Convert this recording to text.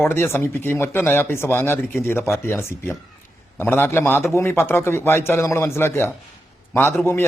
കോടതിയെ സമീപിക്കുകയും ഒറ്റ നയാ പൈസ വാങ്ങാതിരിക്കുകയും ചെയ്ത പാർട്ടിയാണ് CPM. നമ്മുടെ നാട്ടിലെ മാതൃഭൂമി പത്രമൊക്കെ വായിച്ചാൽ നമ്മൾ മനസ്സിലാക്കുക, മാതൃഭൂമി.